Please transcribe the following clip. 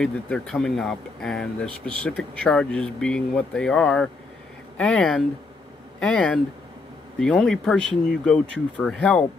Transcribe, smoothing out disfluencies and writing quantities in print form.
That they're coming up and the specific charges being what they are, and the only person you go to for help.